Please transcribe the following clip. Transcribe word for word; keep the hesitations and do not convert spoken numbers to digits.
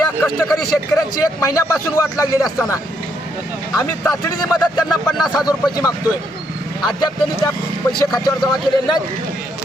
या कष्टकरी शेतकऱ्यांची एक महिन्यापासून वाट लागलेली असताना आम्ही तातडीची मदत त्यांना पन्नास हजार रुपयाची मागतोय. अद्याप त्यांनी त्या पैसे खात्यावर जमा केलेले नाहीत.